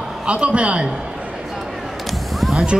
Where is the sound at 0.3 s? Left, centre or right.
Right.